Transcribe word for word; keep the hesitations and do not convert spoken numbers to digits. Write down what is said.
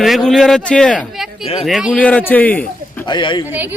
Regular જ છે, regular જ છે ઈ. આઈ આઈ.